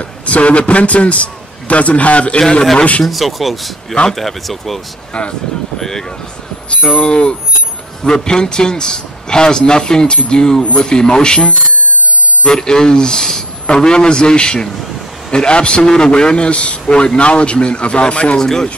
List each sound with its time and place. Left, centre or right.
0.0 s a man's voice: left
3.1 s speech: centre
5.8 s speech: centre
6.8 s a man's voice: left; by 18.7 s centre